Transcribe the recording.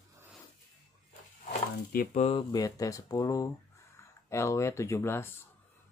Dengan tipe BT10 LW17.